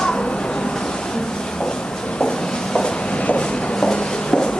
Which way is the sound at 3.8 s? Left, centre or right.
Centre.